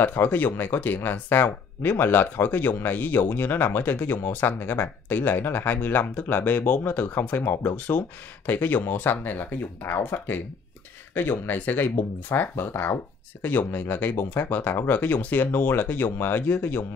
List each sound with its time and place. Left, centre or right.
0.0 s speech: left